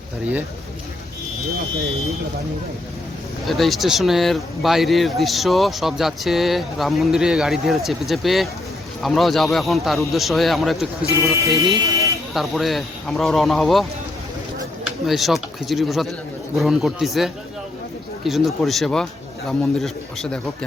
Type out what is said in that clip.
দাঁড়িয়ে। এটা স্টেশনের বাইরের দৃশ্য, সব যাচ্ছে রাম মন্দিরে গাড়ি ধরে চেপে চেপে। আমরাও যাবো এখন তার উদ্দেশ্য হয়ে। আমরা একটু খিচুড়ি প্রসাদ খেয়ে নিই, তারপরে আমরাও রওনা হব। এই সব খিচুড়ি প্রসাদ গ্রহণ করতেছে, কি সুন্দর পরিষেবা রাম মন্দিরের পাশে দেখো।